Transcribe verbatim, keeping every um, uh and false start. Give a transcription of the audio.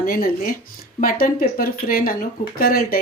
ಮನೆಯಲ್ಲಿ. Mutton pepper fry ನಾನು ಕುಕ್ಕರಲ್ಲಿ.